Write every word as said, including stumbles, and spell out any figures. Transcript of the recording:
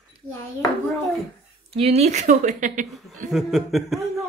Yeah, you need to. You need to wear. I know.